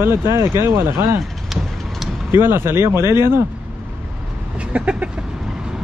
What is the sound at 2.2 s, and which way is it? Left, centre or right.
Speech, right.